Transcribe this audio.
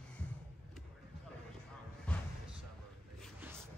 Thought it was December.